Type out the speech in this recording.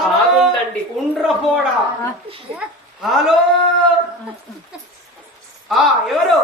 బాగుండండి. ఉండ్రపోడా. Hello, ఎవరు?